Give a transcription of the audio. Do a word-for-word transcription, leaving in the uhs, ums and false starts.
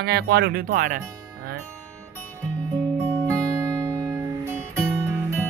Nghe qua đường điện thoại này. Đấy.